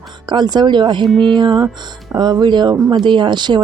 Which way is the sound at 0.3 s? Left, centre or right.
Right.